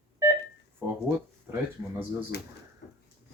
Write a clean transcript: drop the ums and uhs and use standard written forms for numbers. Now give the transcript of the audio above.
Фагот третьому на зв'язок.